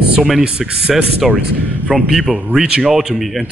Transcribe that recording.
So many success stories from people reaching out to me and